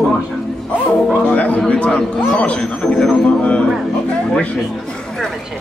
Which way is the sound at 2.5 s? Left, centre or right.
Left.